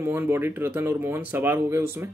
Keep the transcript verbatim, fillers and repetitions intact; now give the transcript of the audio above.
Mohan boarded, रतन और मोहन सवार हो गए उसमें।